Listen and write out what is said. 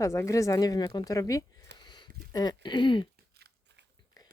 Zagryza, nie wiem, jak on to robi.